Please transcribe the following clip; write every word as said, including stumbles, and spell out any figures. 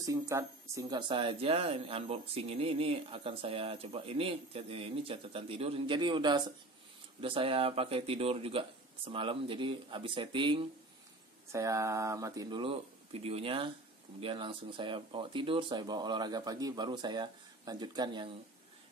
Singkat singkat saja ini unboxing ini ini akan saya coba. Ini ini catatan tidur. Jadi udah udah saya pakai tidur juga semalam. Jadi habis setting saya matiin dulu videonya, kemudian langsung saya bawa tidur, saya bawa olahraga pagi, baru saya lanjutkan yang.